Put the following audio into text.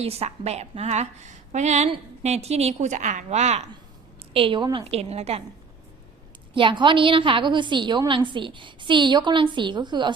อยู่ 3 แบบนะคะ เพราะฉะนั้นในที่นี้ครูจะอ่านว่า a ยกกำลัง n แล้วกัน อย่างข้อนี้นะคะก็คือ 4 ยกกำลัง 4 4 ยกกำลัง 4 ก็คือเอา